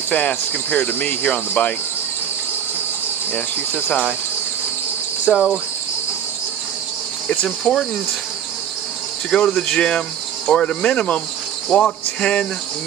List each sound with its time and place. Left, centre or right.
0.1 s cricket: left
5.3 s speech: centre
7.2 s speech: centre
9.3 s cricket: left
9.7 s speech: centre